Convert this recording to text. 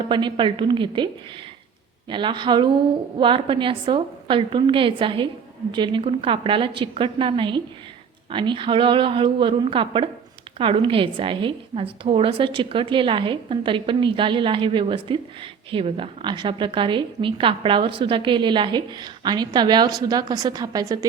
पणे पलटून घेते. याला हळूवारपणे असं पलटून घ्यायचं आहे, जेणेकरून कापडाला चिकटणार नाही आणि हळूहळू हळू वरून कापड काढून घ्यायचं आहे. माझं थोडंसं चिकटलेलं आहे, पण तरी पण निघालेलं आहे व्यवस्थित. हे बघा, अशा प्रकारे मी कापडावर सुद्धा केलेलं आहे आणि तव्यावर सुद्धा कसं थापायचं ते.